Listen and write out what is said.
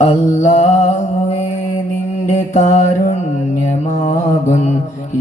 അല്ലാഹുവേ നിന്റെ കാരുണ്യമാകും.